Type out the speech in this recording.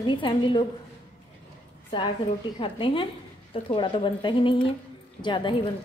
सभी फैमिली लोग साग रोटी खाते हैं तो थोड़ा तो बनता ही नहीं है, ज़्यादा ही बनता।